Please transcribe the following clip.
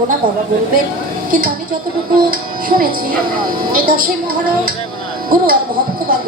না, বাবা বলবেন, কিন্তু আমি যতটুকু শুনেছি এই 10ই মহরম গুরু আর ভক্ত বা।